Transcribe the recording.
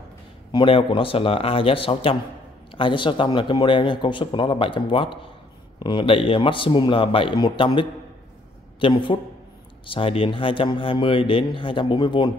Model của nó sẽ là AZ600. AZ600 là cái model nha, công suất của nó là 700W. Đẩy maximum là 100 lít trên một phút. Xài điện 220 đến 240V.